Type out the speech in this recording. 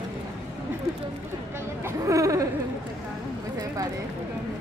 Pues se parece.